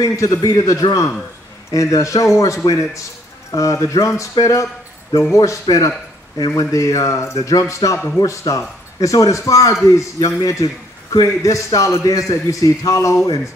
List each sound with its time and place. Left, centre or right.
0.0 s speech: left
0.3 s a man's voice: left